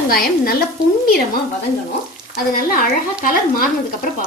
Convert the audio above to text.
வெங்காயம் நல்லா பொன்னிறமாக வதங்கணும். அது நல்லா அழகாக கலர் மாறினதுக்கப்புறம்.